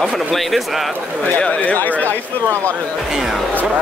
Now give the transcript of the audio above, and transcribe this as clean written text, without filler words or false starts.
I'm gonna blank this out. Yeah, I used to live around a lot of Damn.